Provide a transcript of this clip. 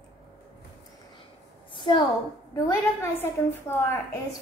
So, the width of my second floor is